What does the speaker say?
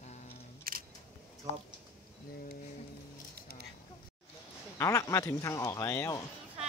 ครับ 1 2 เอาละมาถึงทางออกแล้ว